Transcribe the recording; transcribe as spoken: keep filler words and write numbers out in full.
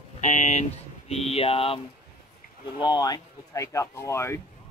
And the, um, the line will take up the load.